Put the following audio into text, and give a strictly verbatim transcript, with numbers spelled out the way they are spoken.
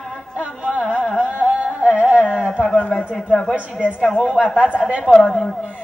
Ama Phagon bai Chaitra boisi deska ho ata cha de porodin.